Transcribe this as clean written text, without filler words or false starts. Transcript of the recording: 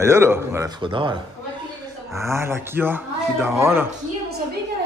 Melhorou, agora ficou da hora. Como é que liga essa Ah, olha aqui, ó. Que da hora. Aqui, eu não sabia que era.